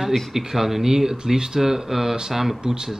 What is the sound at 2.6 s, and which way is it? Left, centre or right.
Speech, right.